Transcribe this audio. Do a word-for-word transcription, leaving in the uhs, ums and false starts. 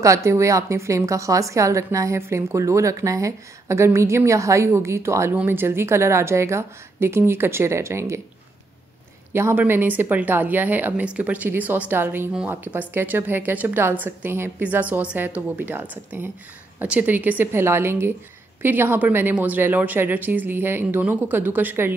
पकाते हुए आपने फ्लेम का ख़ास ख्याल रखना है, फ्लेम को लो रखना है। अगर मीडियम या हाई होगी तो आलूओं में जल्दी कलर आ जाएगा, लेकिन ये कच्चे रह जाएंगे। यहाँ पर मैंने इसे पलटा लिया है। अब मैं इसके ऊपर चिली सॉस डाल रही हूँ। आपके पास केचप है, केचप डाल सकते हैं, पिज़्ज़ा सॉस है तो वो भी डाल सकते हैं। अच्छे तरीके से फैला लेंगे। फिर यहाँ पर मैंने मोज़रेला और चेडर चीज़ ली है, इन दोनों को कद्दूकश कर।